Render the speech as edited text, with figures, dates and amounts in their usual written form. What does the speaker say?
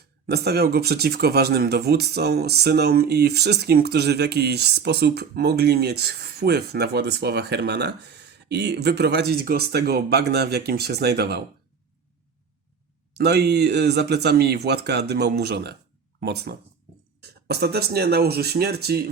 Nastawiał go przeciwko ważnym dowódcom, synom i wszystkim, którzy w jakiś sposób mogli mieć wpływ na Władysława Hermana i wyprowadzić go z tego bagna, w jakim się znajdował. No i za plecami Władka dymał mu żonę. Mocno. Ostatecznie na łożu śmierci.